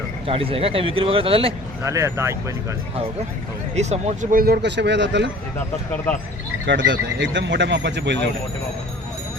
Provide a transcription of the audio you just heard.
40 आहे का? काही विक्री वगैरे झाले? झाले 10 एक बैल निघाले. हो का? ही समोरची बैलजोड कसे भैया दाताला? हे दातात करदात. कडदात आहे. एकदम मोठ्या मापाचे बैलजोड आहे. मोठे बाबा.